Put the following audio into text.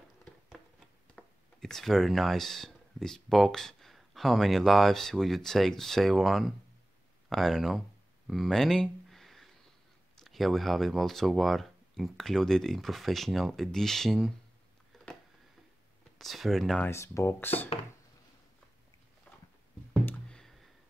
It's very nice, this box. How many lives will you take to save one? I don't know. Many? Here we have it also what included in professional edition. It's very nice box.